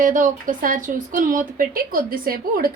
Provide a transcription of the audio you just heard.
ఏదో ఒక్కసారి చూసుకొని మూత పెట్టి కొద్దిసేపు.